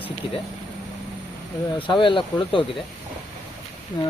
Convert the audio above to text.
ಸಿಕ್ಕಿದೆ. ಶವ ಎಲ್ಲ ಕೊಳೆತೋಗಿದೆ.